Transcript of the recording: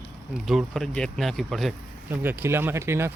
ધૂળ ફરજિયાત નાખવી પડશે, કેમ કે ખીલામાં એટલી નાખ.